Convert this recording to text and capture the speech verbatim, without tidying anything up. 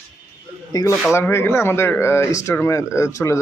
এগুলো কালার হয়ে গেলে আমাদের স্টোর রুমে চলে।